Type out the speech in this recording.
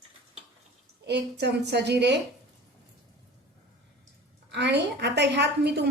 1 चमचा जिरे. आणि आता ह्यात मी